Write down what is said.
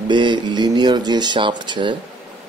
બે લિનિયર જે શાફ્ટ છે.